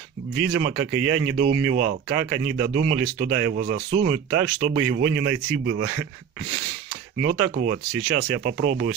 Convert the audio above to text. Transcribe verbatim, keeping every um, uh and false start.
Видимо, как и я, недоумевал, как они додумались туда его засунуть так, чтобы его не найти было. Ну так вот, сейчас я попробую.